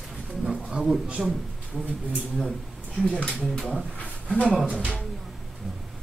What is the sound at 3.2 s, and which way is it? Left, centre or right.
Speech, centre.